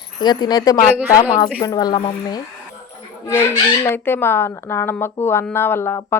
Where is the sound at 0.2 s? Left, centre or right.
Centre.